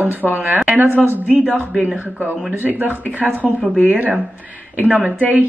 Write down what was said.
Ontvangen. En dat was die dag binnengekomen. Dus ik dacht, ik ga het gewoon proberen. Ik nam een theetje.